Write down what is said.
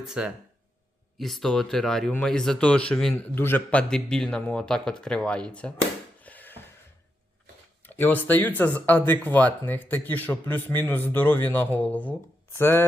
Це із того тераріума, із-за того, що він дуже по-дебільному отак відкривається. І остаються з адекватних, такі, що плюс-мінус здорові на голову. Це.